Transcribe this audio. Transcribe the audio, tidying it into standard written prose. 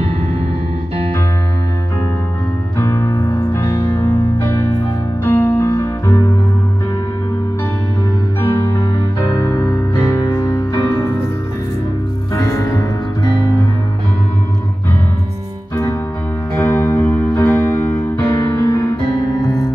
(no speech)